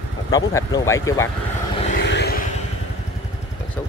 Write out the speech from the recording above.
Một đống thịt luôn, 7 triệu bạc. Số.